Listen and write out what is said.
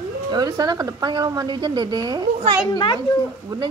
Ya udah sana ke depan kalau mandi hujan, Dede. Bukain baju. Bunda.